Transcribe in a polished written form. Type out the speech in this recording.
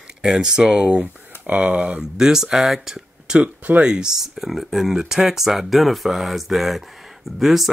And so this act took place, and the text identifies that this